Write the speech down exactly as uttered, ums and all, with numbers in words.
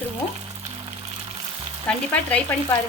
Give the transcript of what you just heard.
கண்டிப்பாக ட்ரை பண்ணி பாருங்க.